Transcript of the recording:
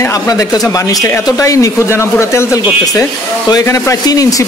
আপনারা দেখতে পাচ্ছেন বার্নিশটা এতটাই নিখুঁত যেন পুরো তেল তেল করতেছে। তো এখানে প্রায় 3 ইঞ্চি।